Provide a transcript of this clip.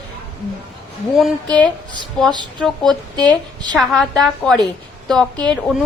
বোনকে স্পষ্ট করতে সহায়তা করে। ত্বকের।